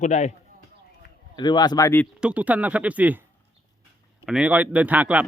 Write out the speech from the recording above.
คนใด หรือว่าสบายดีทุกท่านนะครับ FC วันนี้ก็เดินทางกลับ